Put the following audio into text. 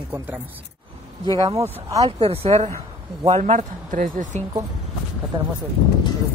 Encontramos. Llegamos al tercer Walmart, 3 de 5. Acá tenemos el